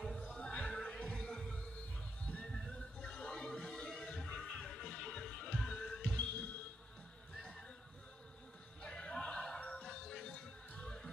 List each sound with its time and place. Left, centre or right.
0.2 s music: left
6.0 s music: left
8.8 s music: centre